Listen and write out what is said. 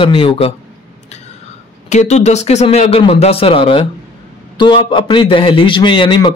नहीं होगा। केतु 10 के समय अगर मंदा असर आ रहा है तो आप अपनी दहलीज में यानी।